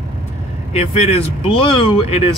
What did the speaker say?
If it is blue, it is